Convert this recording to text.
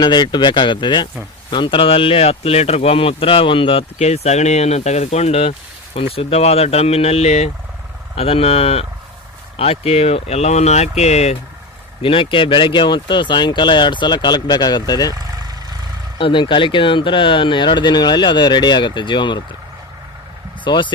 ಹಿಟ್ಟು ಬೇಕಾಗುತ್ತದೆ. ನಂತರದಲ್ಲಿ 10 ಲೀಟರ್ ಗೋಮೂತ್ರ, ಒಂದು 10 ಕೆಜಿ ಸಗಣಿಯನ್ನು ತೆಗೆದುಕೊಂಡು ಒಂದು ಶುದ್ಧವಾದ ಡ್ರಮ್ಮಿನಲ್ಲಿ ಅದನ್ನು ಹಾಕಿ, ಎಲ್ಲವನ್ನು ಹಾಕಿ ದಿನಕ್ಕೆ ಬೆಳಗ್ಗೆ ಮತ್ತು ಸಾಯಂಕಾಲ 2 ಸಲ ಕಲಕಬೇಕಾಗುತ್ತದೆ. ಅದನ್ನು ಕಲಕಿದ ನಂತರ 2 ದಿನಗಳಲ್ಲಿ ಅದು ರೆಡಿ ಆಗುತ್ತೆ ಜೀವಾಮೃತ. ಸೋಸಿ.